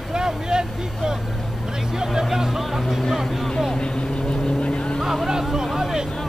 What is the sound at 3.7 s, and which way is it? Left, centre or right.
Vehicle, left.